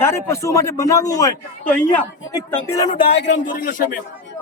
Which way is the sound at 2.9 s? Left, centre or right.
Left.